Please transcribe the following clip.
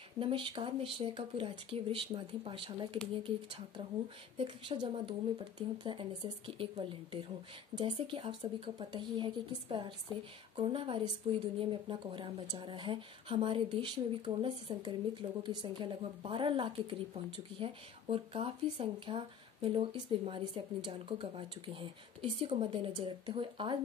नमस्कार, मैं श्रेया कपूर राजकीय वरिष्ठ माध्यमिक पाठशाला किरिया की एक छात्रा हूँ। मैं कक्षा जमा 2 में पढ़ती हूँ तथा NSS की एक वॉलंटियर हूँ। जैसे कि आप सभी को पता ही है कि किस प्रकार से कोरोना वायरस पूरी दुनिया में अपना कोहराम मचा रहा है। हमारे देश में भी कोरोना से संक्रमित लोगों की संख्या लगभग 12 लाख के करीब पहुंच चुकी है और काफ़ी संख्या में लोग इस बीमारी से अपनी जान को गंवा चुके हैं। तो इसी को मद्देनजर रखते हुए आज।